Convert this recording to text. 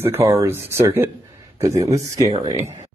The Cars circuit because it was scary.